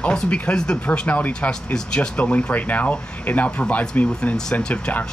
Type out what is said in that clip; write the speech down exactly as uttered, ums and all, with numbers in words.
Also, because the personality test is just the link right now, it now provides me with an incentive to actually